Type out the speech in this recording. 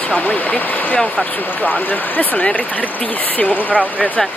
Dicevamo ieri, dobbiamo farci un tatuaggio e sono in ritardissimo proprio, cioè.